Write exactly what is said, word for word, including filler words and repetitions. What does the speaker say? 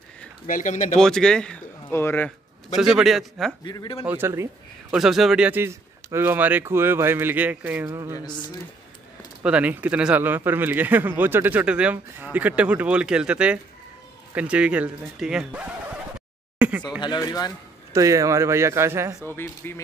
Welcome in the पहुंच गए। और सबसे बढ़िया, हाँ वीडियो वीडियो और चल रही है। और सबसे बढ़िया चीज़ मेरे को हमारे खुए भाई मिल गए, कहीं पता नहीं कितने सालों में, पर मिल गए। बहुत छोटे छोटे थे हम, इकट्ठे फुटबॉल खेलते थे, कंचे भी खेलते थे, ठीक है। So hello everyone. तो ये हमारे भाई आकाश हैं। So we we.